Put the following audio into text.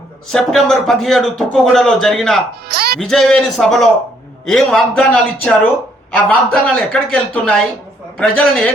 September 17 తుక్కుగూడలో జరిగిన విజయభేరి సభలో ఏం వాగ్దానాలు ఇచ్చారు, ఆ వాగ్దానాలు ఎక్కడికి వెళ్తున్నాయి, ప్రజలను ఏ